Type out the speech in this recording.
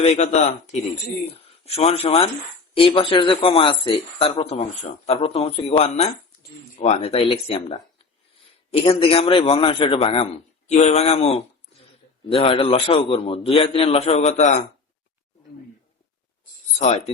By কত? 3 সমান সমান এই পাশের যে কমা আছে তার প্রথম অংশ, তার প্রথম অংশ কি 1 না? 1, তাই লিখছি আমরা। এখান থেকে আমরা এই ভগ্নাংশটা ভাঙামু। কিভাবে ভাঙামু? দেখো, এটা লসাগু করবো। 2 আর 3-এর লসাগু কত? 6।